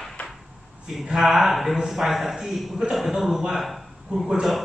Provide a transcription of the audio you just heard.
สินค้าหรือ diversify strategy คุณก็จำเป็นต้องรู้ว่า คุณควรจะ